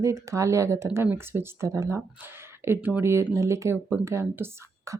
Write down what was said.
ಇದು ಖಾಲಿ ಆಗೋ ತನಕ ಮಿಕ್ಸ್ ವೆಜ್ ತರಲ್ಲ. ಇದು ನೋಡಿ, ನೆಲ್ಲಿಕಾಯಿ ಉಪ್ಪಿನಕಾಯಿ ಅಂತೂ ಸಖತ್.